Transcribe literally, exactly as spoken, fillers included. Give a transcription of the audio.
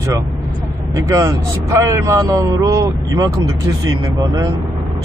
그렇죠. 그러니까 십팔만 원으로 이만큼 느낄 수 있는 거는.